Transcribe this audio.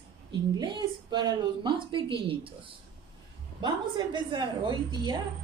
Inglés para los más pequeñitos. Vamos a empezar hoy día.